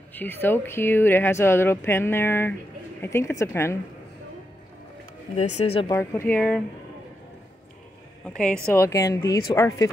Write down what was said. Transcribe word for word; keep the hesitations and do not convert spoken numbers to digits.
She's so cute. It has a little pen there. I think it's a pen. This is a barcode here. Okay, so again, these are fifty.